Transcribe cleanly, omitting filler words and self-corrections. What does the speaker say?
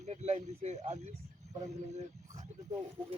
Net line দিছে আজিজ, পরে আমি বললাম যে এটা তো ওকে।